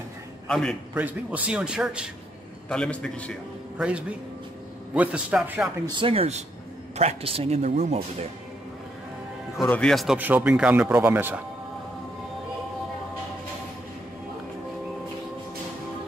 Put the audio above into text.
Αμήν. Praise be. We'll see you in church. Τα λέμε στην εκκλησία. Praise be. With the Stop Shopping Singers practicing in the room over there. Η χοροδία Stop Shopping κάνουν πρόβα μέσα.